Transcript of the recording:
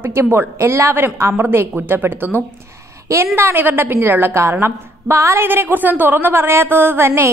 പ്പോൾ എല്ലാവരും അമൃതയെ കുറ്റപ്പെടുത്തുന്നു. എന്താണ് ഇവരുടെ പിന്നിലുള്ള കാരണം? ബാല ഇതിനെക്കുറിച്ചൊന്നും തുറന്നു പറയാത്തത് തന്നെ.